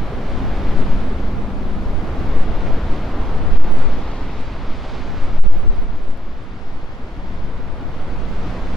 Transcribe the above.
(no speech)